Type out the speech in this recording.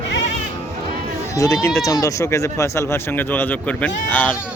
যদি কিনতে চান দর্শক, এই যে ফয়সাল ভাইয়ের সঙ্গে যোগাযোগ করবেন। আর